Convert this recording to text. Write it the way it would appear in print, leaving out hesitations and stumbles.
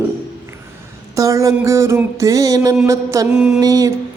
தளங்கரும் தேனென்ன தண்ணீர்.